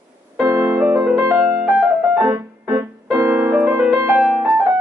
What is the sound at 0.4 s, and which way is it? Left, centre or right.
Music, right.